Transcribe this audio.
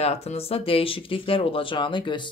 Hayatınızda değişiklikler olacağını gösteriyor.